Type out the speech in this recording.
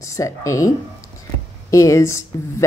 Set A is